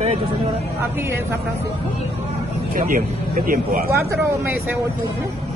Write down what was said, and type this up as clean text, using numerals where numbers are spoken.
Hecho, señora? Aquí en San Francisco. ¿Qué tiempo? ¿Qué tiempo hace? 4 meses hoy cumple.